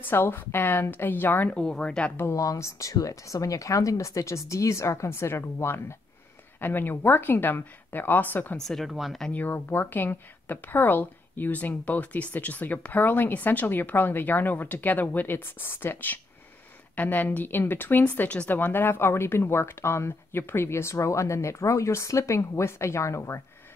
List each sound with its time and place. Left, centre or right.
0.0 s a woman's voice: left
1.5 s speech: centre
2.3 s a woman's voice: left
8.5 s speech: centre
9.3 s a woman's voice: left